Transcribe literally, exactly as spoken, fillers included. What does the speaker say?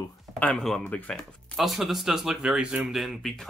I'm who I'm a big fan of. Also, this does look very zoomed in because